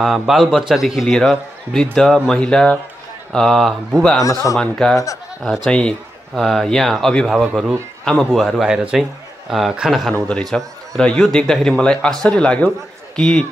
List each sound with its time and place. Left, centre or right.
0.0 s a man's voice: centre
3.3 s a man's voice: centre
4.2 s speech: left
4.6 s a man's voice: centre
5.7 s a man's voice: centre
10.2 s speech: centre